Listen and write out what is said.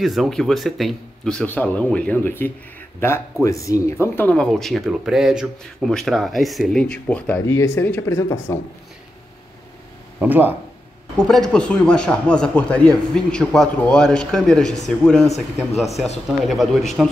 Visão que você tem do seu salão, olhando aqui da cozinha. Vamos então dar uma voltinha pelo prédio, vou mostrar a excelente portaria, excelente apresentação. Vamos lá. O prédio possui uma charmosa portaria 24 horas, câmeras de segurança que temos acesso a elevadores tanto